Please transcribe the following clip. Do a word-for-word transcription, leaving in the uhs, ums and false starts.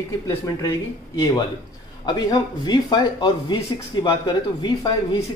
की प्लेसमेंट रहेगी ये वाली। अभी हम वी फाइव और we six की बात करें तो V five we six.